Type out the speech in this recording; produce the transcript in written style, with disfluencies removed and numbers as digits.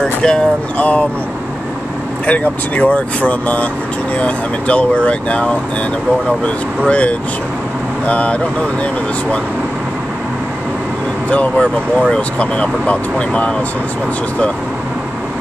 Again, heading up to New York from Virginia. I'm in Delaware right now, and I'm going over this bridge. I don't know the name of this one. The Delaware Memorial's coming up at about 20 miles, so this one's just a